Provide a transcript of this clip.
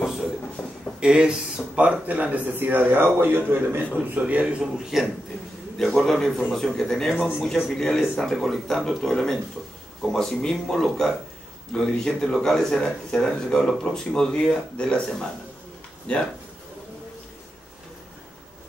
Soles. Es parte de la necesidad de agua y otros elementos de uso diario son urgentes. De acuerdo a la información que tenemos, muchas filiales están recolectando estos elementos. Como asimismo los dirigentes locales serán entregados los próximos días de la semana. ¿Ya?